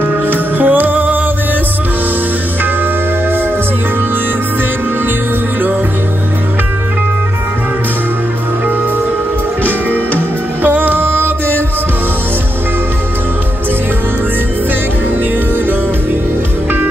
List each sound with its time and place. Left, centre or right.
0.3 s music: right
10.6 s music: right